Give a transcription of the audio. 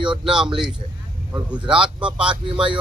યોજના અમલી છે, પણ ગુજરાતમાં પાક વીમા.